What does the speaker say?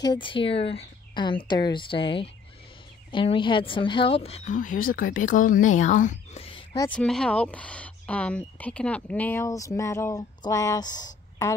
Kids here on Thursday, and we had some help. Oh, here's a great big old nail. We had some help picking up nails, metal, glass out.